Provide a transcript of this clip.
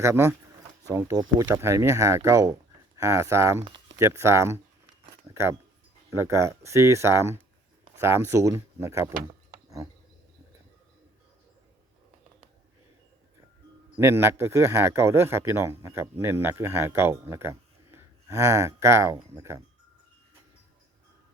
ครับเนาะ สองตัวปูจับให้มี59 53 73นะครับ แล้วก็43 30นะครับผมเอา เน้นหนักก็คือ59เด้อครับพี่น้องนะครับ เน้นหนักคือ59นะครับ59นะครับ